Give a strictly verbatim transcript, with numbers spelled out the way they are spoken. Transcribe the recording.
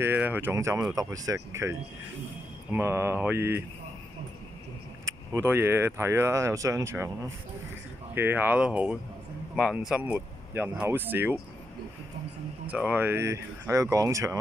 咧去總站嗰度搭去石岐，咁啊可以好多嘢睇啦，有商場啦，hea 下都好。慢生活，人口少，就係喺個廣場。